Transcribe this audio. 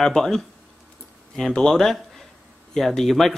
Button, and below that you have the